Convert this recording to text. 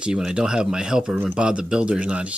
When I don't have my helper, when Bob the Builder's not